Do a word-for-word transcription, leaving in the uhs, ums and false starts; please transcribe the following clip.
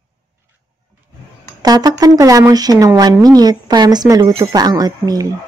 Tatakpan ko lamang siya ng one minute para mas maluto pa ang oatmeal.